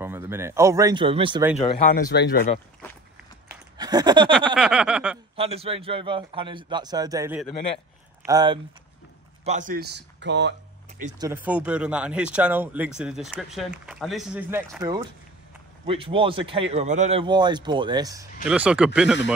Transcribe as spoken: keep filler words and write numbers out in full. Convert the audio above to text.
From at the minute. Oh, Range Rover, Mister Range Rover, Hannah's Range Rover. Hannah's Range Rover, Hannah's, that's her daily at the minute. Um, Baz's car, he's done a full build on that on his channel, links in the description. And this is his next build, which was a Caterham. I don't know why he's bought this. It looks like a bin at the moment.